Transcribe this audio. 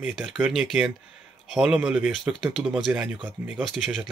Méter környékén, hallom a lövést, rögtön tudom az irányukat, még azt is esetleg.